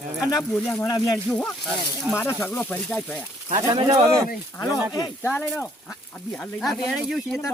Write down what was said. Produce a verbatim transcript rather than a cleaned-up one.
અને બોલ્યા વાળા વેણજો હો, મારે સગડો ફરી જાય ભયા. હા, તમે જાઓ હવે. હાલો, એ ચાલે લો. હા, આ બી હાલ લઈને હા, વેણાઈ ગયું ખેતર.